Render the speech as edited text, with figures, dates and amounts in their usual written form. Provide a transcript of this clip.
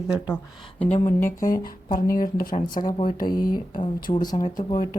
കേട്ടോ. ഇതിന്റെ മുന്നേയൊക്കെ പറഞ്ഞു കേട്ടിട്ടുണ്ട്, ഫ്രണ്ട്സൊക്കെ പോയിട്ട് ഈ ചൂട് സമയത്ത് പോയിട്ട്.